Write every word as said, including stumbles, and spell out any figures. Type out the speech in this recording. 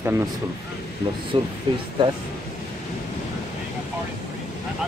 Están los, surf, los surfistas.